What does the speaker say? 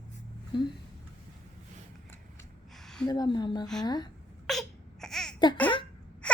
หืม ได้บ้ามัมเหรอคะ จ๋า